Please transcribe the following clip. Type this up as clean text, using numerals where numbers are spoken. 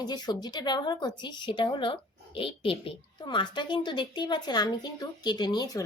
যে সবজিটা ব্যবহার করছি সেটা হলো এই পেঁপে। তো মাছটা কিন্তু দেখতেই পাচ্ছেন আমি কিন্তু কেটে নিয়ে চলে।